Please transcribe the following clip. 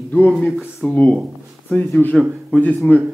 Домик Сло. Смотрите, уже вот здесь мы